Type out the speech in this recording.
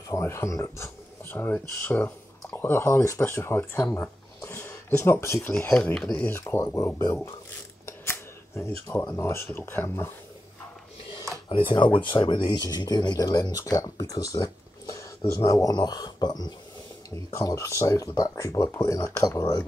500th. So it's quite a highly specified camera. It's not particularly heavy, but it is quite well built. It is quite a nice little camera. Only thing I would say with these is you do need a lens cap because there's no on-off button. You kind of save the battery by putting a cover over.